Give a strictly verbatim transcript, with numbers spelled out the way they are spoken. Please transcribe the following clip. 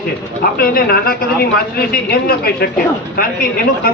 છે. આપણે એને નાના કદની માછલી છે એમ ન કહી શકીએ, કારણ કે એનું કદ.